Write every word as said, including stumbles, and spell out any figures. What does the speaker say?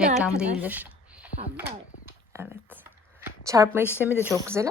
Reklam değildir. Tamam. Evet. Çarpma işlemi de çok güzel.